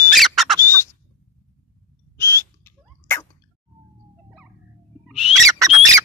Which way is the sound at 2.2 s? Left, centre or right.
Centre.